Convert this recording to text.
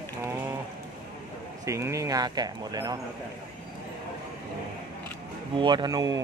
อ๋อ สิงห์นี่งาแกะหมดเลยเนาะ วัวธนู